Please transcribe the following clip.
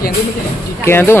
କେନ୍ଦୁ।